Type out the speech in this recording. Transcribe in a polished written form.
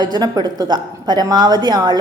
പ്രയോജനപ്പെടുത്തുക. പരമാവധി.